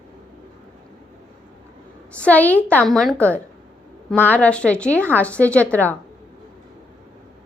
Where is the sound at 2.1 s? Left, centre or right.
Centre.